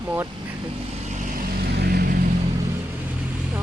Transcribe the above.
หมด